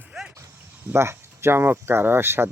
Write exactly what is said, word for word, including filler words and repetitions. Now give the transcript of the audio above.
বাহ, চমৎকার, অসাধারণ।